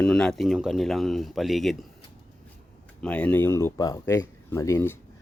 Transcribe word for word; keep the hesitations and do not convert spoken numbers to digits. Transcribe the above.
Ano natin yung kanilang paligid. May ano yung lupa, okay? Malinis.